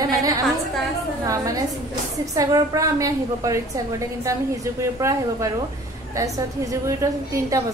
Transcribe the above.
মানে আমি মানে শিৱসাগৰৰ পৰা আমি আহিব পাৰোঁ ইচ্ছা কৰিলে, কিন্তু আমি সিজুগুৰিৰ পৰা আহিব পাৰোঁ। তাৰপিছত সিজুগুৰিটো 3টা।